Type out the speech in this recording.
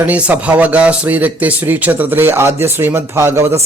സഭാവക ശ്രീ രക്തേശ്വരി ക്ഷേത്രത്തിലെ ആദ്യ ശ്രീമദ് ഭാഗവത.